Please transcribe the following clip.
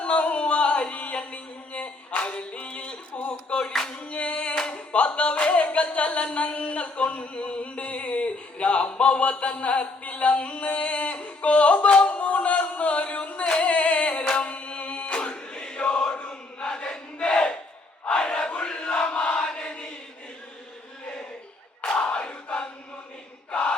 വാരിയണിഞ്ഞ് അരളിയിൽ പൂക്കൊഴിഞ്ഞ് പദവേഗ ചലനങ്ങൾ കൊണ്ട് രാമവദനത്തിലന്ന് കോപമുണർന്നൊരു നേരം. തുള്ളിയോടുന്നതെന്തേ അഴകുള്ള മാനെ നീ നില്ലേ, ആരു തന്നു നിൻ?